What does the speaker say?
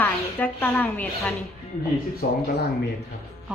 จักตารางเมตรคะนี่ 22 ตารางเมตรครับ